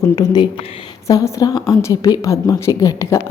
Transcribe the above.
ఉంటుంది. సహస్ర అని చెప్పి పద్మాక్షి గట్టిగా.